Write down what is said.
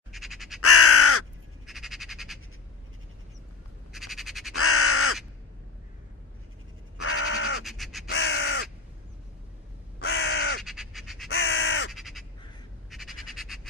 (no speech)